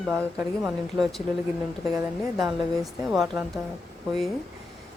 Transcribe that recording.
బాగా కడిగి మన ఇంట్లో చిల్లులు గిన్నె ఉంటుంది కదండి, దానిలో వేస్తే వాటర్ అంతా పోయి.